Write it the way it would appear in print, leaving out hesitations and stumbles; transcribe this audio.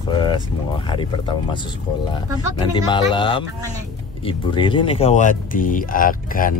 First mau hari pertama masuk sekolah. Nanti malam Ibu Ririn Ekawati akan